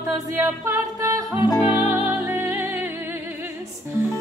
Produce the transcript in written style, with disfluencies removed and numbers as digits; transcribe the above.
Y aparta árboles.